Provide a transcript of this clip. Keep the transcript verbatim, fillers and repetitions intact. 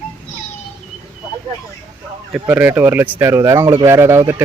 Tipper rate ஒரு லட்சத்தி அறுபதாயிரம். உங்களுக்கு வேறு ஏதாவது.